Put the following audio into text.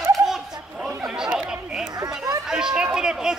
Ich hatte der Präsident.